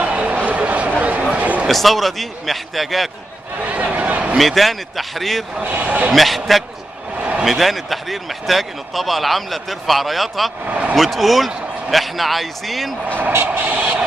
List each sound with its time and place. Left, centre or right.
0.0 s a sound: right
1.7 s speech: centre
3.6 s a sound: right
4.4 s speech: centre
5.6 s a man's voice: right
6.1 s speech: centre
7.2 s a sound: right
7.4 s speech: centre
10.6 s speech: right
11.0 s speech: centre
13.6 s vehicle: right